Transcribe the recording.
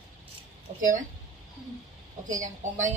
โอเคไหม โอเคยังอมไว้